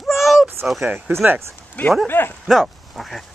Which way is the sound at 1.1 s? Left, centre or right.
Right.